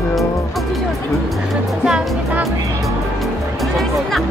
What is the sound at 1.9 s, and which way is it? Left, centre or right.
Speech, centre.